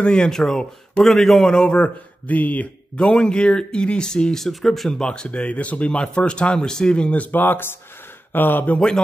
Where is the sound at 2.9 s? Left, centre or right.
Left.